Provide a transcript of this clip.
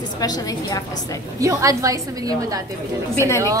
Especially if you have to study. Yung advice na binigay mo dati, binalik sa'yo. Binalik.